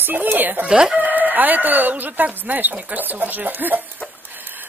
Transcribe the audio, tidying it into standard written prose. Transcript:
Красивее. Да? А это уже так, знаешь, мне кажется, уже.